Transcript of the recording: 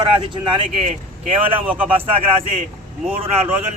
రాసిచ్చిన దానికి కేవలం ఒక బస్తాకు రాసి 3-4 రోజులు.